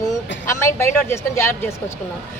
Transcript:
అమ్మాయిని bind out చేసుకొని జాగ్రత్త చేసుకొచ్చుకున్నాం.